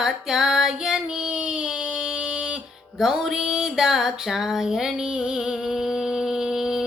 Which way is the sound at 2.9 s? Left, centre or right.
Centre.